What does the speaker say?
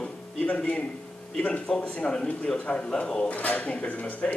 Even focusing on a nucleotide level, I think, is a mistake.